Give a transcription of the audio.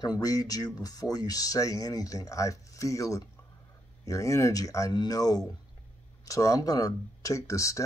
Can read you before you say anything. I feel it, your energy. I know. So I'm going to take the step.